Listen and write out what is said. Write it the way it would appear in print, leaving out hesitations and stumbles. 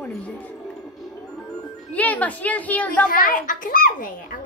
What is this? Yeah, my shield heals up. Can I play it?